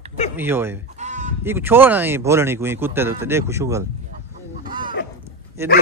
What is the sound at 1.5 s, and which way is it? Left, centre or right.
Speech, centre.